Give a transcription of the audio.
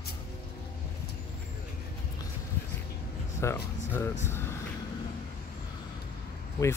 So it says, we